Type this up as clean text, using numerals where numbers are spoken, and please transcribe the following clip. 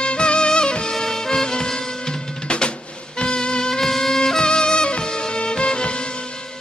(no speech)